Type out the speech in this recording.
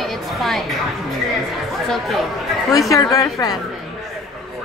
It's fine. It's okay. Who is your girlfriend?